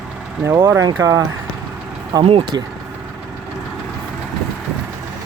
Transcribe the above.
Не оранка, а муки.